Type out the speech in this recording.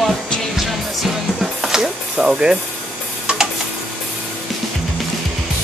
Water change on this one, but Yep, it's all good.